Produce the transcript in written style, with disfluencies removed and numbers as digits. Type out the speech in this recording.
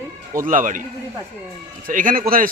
ওদলাবাড়ি। আচ্ছা, এখানে কোথায়?